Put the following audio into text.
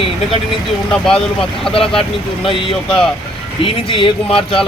వెనుకటి నుంచి ఉన్న బాధలు మా తాతల కాటి నుంచి ఉన్న ఈ యొక్క డి నుంచి ఏకు మార్చాలి.